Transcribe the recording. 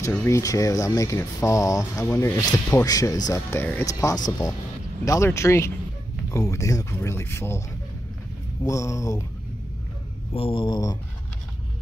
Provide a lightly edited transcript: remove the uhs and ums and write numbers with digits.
To reach it without making it fall. I wonder if the Porsche is up there. It's possible. Dollar Tree. Oh, they look really full. Whoa. Whoa, whoa, whoa, whoa.